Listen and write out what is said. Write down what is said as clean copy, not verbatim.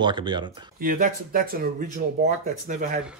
Like about it? Yeah, that's an original bike that's never had.